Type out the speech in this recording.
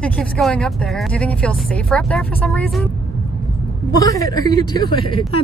He keeps going up there. Do you think he feels safer up there for some reason? What are you doing? Hi,